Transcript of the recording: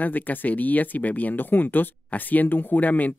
De cacerías y bebiendo juntos, haciendo un juramento.